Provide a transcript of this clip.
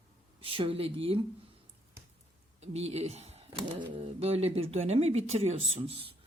Şöyle diyeyim, böyle bir dönemi bitiriyorsunuz.